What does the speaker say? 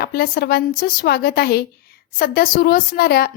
आपल्या सर्वांचं स्वागत आहे. सध्या सुरू असणाऱ्या